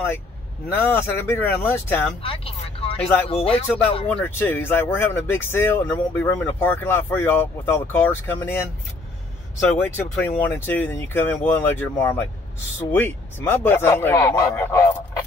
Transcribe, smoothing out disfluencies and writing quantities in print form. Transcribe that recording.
Like, no, I said, I'll be around lunchtime. He's like, well, wait till about 1 or 2. He's like, we're having a big sale and there won't be room in the parking lot for you all with all the cars coming in. So wait till between 1 and 2, then you come in, we'll unload you tomorrow. I'm like, sweet. So my butt's unloading tomorrow.